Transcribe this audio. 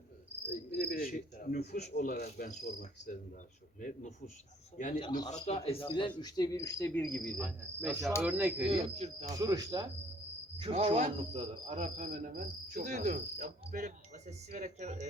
Bir de Birecik tarafı. Nüfus olarak ben sormak istedim daha çok. Ne nüfus? Yani nüfusta eskiden üçte bir, üçte bir gibiydi. Aynen. Mesela örnek vereyim. Yok, Kürt daha Suruç'ta Kürt Ha, var. çoğunluktadır. Arap hemen hemen çok az. Duydum. Ya böyle mesela Siverek'te.